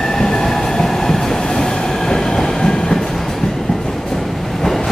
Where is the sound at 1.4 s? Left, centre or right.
Left.